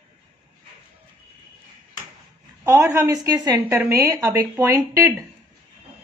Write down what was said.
और हम इसके सेंटर में अब एक पॉइंटेड।